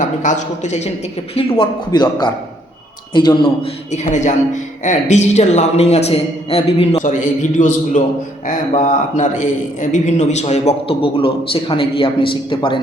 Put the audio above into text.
আপনি কাজ করতে চাইছেন, একটা ফিল্ড ওয়ার্ক খুবই দরকার। এই জন্য এখানে যান। হ্যাঁ, ডিজিটাল লার্নিং আছে, বিভিন্ন, সরি, এই ভিডিওসগুলো, হ্যাঁ, বা আপনার এই বিভিন্ন বিষয়ে বক্তব্যগুলো সেখানে গিয়ে আপনি শিখতে পারেন।